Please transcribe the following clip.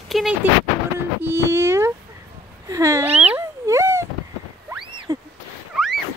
Can I take photo of you? Huh? Yeah.